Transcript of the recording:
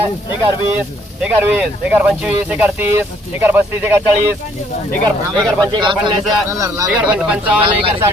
1020, 1020, 1025, 1030, 1035, 1040, 1055, 1050, 1055, 1060.